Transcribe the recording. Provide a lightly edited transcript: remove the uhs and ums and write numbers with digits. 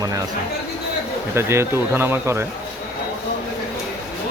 মানে আছে। এটা যেহেতু ওঠানামা করে।